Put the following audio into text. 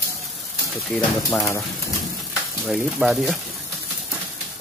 Cực kỳ là mượt mà rồi. 10 lít 3 đĩa.